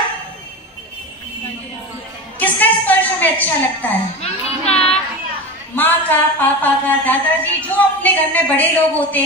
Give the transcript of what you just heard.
किसका स्पर्श हमें अच्छा लगता है? माँ का, पापा का, दादाजी, जो अपने घर में बड़े लोग होते।